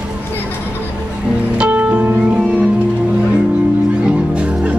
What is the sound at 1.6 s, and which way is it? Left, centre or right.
Music, centre.